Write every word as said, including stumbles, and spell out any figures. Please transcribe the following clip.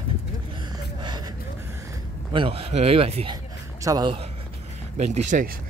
Bueno, eh, iba a decir, sábado veintiséis.